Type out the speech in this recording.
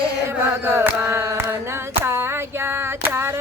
ભગવાન. જાગ્યા ચાર.